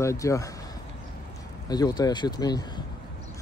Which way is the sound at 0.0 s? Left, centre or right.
Centre.